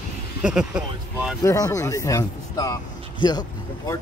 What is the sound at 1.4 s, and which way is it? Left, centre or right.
Speech, centre.